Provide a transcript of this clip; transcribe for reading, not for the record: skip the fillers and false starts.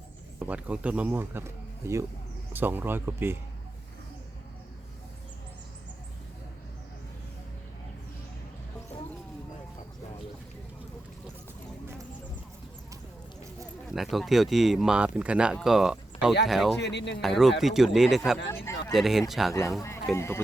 ประวัติของต้นมะม่วงครับ อายุ 200 กว่าปี นักท่องเที่ยวที่มาเป็นคณะก็เข้าแถวถ่ายรูปที่จุดนี้นะครับ จะได้เห็นฉากหลังเป็นพระพุทธ